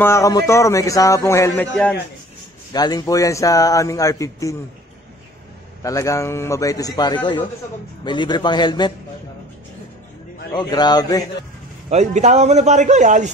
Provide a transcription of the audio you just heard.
Mga kamotor, may kasama pong helmet yan. Galing po yan sa aming R15. Talagang mabait ito si pare ko, yo. May libre pang helmet. Oh, grabe. Ay, bitawan mo na pare ko, alis.